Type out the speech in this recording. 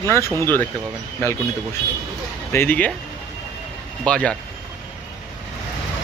আপনারা সমুদ্র দেখতে পাবেন ব্যালকনিতে বসে। তো এইদিকে বাজার।